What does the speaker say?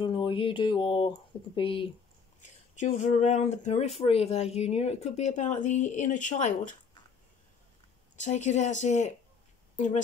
Or you do, or it could be children around the periphery of our union. It could be about the inner child. Take it as it